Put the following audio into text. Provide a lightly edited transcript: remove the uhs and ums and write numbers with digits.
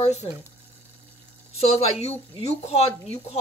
Person. So it's like you caught.